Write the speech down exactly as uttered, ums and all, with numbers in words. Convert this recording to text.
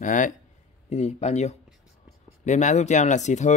Đấy. Cái gì bao nhiêu? Lên mã giúp cho em là xịt hơi.